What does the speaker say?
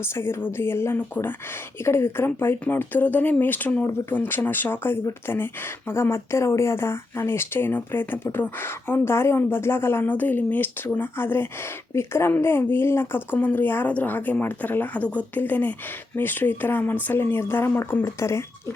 ಆಗಿರ್ಬೋದು ಎಲ್ಲನೂ ಕೂಡ. ಈ ಕಡೆ ವಿಕ್ರಮ್ ಫೈಟ್ ಮಾಡ್ತಿರೋದನ್ನೇ ಮೇಷ್ಟ್ರು ನೋಡಿಬಿಟ್ಟು ಒಂದು ಕ್ಷಣ ಶಾಕ್ ಆಗಿಬಿಡ್ತಾನೆ. ಮಗ ಮತ್ತೆ ರೌಡಿ ಆದ, ನಾನು ಎಷ್ಟೇ ಏನೋ ಪ್ರಯತ್ನ ಪಟ್ಟರು ಅವ್ನ ದಾರಿ ಅವ್ನು ಬದಲಾಗಲ್ಲ ಅನ್ನೋದು ಇಲ್ಲಿ ಮೇಷ್ಟ್ರ ಗುಣ. ಆದರೆ ವಿಕ್ರಮ್ದೇ ವೀಲ್ನ ಕದ್ಕೊಂಬಂದರು ಯಾರಾದರೂ ಹಾಗೆ ಮಾಡ್ತಾರಲ್ಲ, ಅದು ಗೊತ್ತಿಲ್ಲದೇ ಮೇಷ್ಟ್ರು ಈ ಥರ ಮನಸ್ಸಲ್ಲೇ ನಿರ್ಧಾರ ಮಾಡ್ಕೊಂಡ್ಬಿಡ್ತಾರೆ.